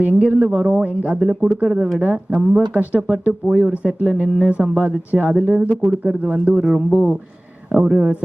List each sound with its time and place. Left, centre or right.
0.0 s speech: right
0.5 s speech: centre
0.9 s speech: right
1.2 s speech: centre
1.5 s speech: right
6.6 s speech: centre